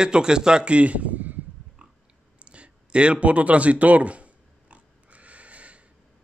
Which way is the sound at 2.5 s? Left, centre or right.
Right.